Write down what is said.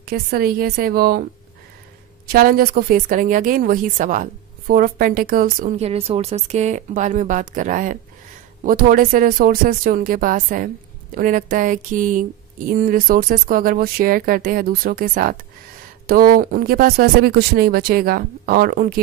किस तरीके से वो चैलेंजेस को फेस करेंगे। अगेन वही सवाल, four of pentacles उनके रिसोर्सेज के बारे में बात कर रहा है। वो थोड़े से रिसोर्सेज जो उनके पास हैं, उन्हें लगता है कि इन रिसोर्सेज को अगर वो शेयर करते हैं दूसरों के साथ तो उनके पास वैसे भी कुछ नहीं बचेगा और उनकी।